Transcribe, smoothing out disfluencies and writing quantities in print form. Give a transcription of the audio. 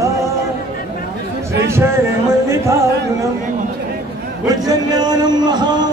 శ్రీశైలే Mallikarjunam ఉజ్జన్యానం Maha.